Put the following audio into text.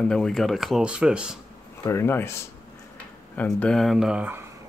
And then we got a closed fist. Very nice. And then